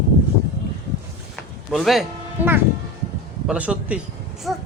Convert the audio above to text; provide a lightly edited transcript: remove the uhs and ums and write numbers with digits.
বলবে? না। বলো সত্যি।